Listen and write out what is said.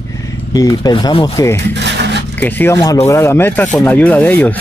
Y pensamos que sí vamos a lograr la meta con la ayuda de ellos.